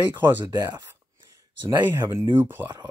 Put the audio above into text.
May cause a death. So now you have a new plot hook.